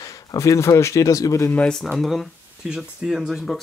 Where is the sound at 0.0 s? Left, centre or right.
Left.